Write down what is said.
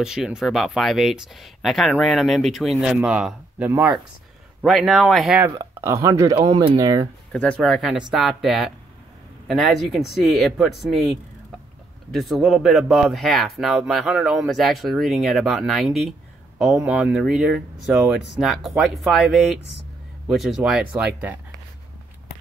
Was shooting for about 5/8. I kind of ran them in between them the marks. Right now I have 100 ohm in there because that's where I kind of stopped at. And as you can see, it puts me just a little bit above half. Now my 100 ohm is actually reading at about 90 ohm on the reader, so it's not quite 5/8, which is why it's like that.